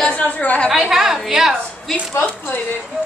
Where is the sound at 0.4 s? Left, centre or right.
Left.